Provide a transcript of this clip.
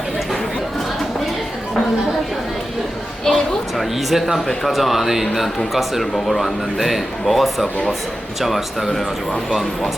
자, 이세탄 백화점 안에 있는 돈가스를 먹으러 왔는데 먹었어. 진짜 맛있다 그래가지고 한번 와서.